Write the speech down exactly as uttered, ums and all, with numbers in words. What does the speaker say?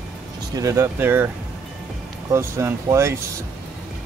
Just get it up there close to in place.